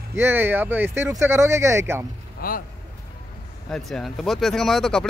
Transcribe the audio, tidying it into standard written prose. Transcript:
ये अब स्थिर रूप से करोगे क्या ये काम? हाँ। अच्छा, तो बहुत पैसे कमाओ तो कपड़े।